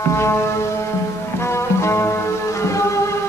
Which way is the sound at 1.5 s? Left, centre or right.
Left.